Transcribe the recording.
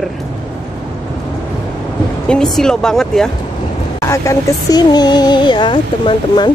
Ini silo banget ya. Akan ke sini ya teman-teman.